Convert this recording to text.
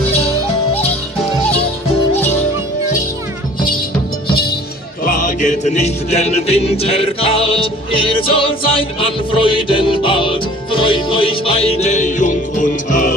Klaget nicht den Winter kalt, ihr sollt sein an Freuden bald, freut euch beide jung und alt.